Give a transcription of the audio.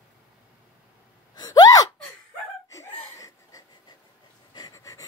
Ah!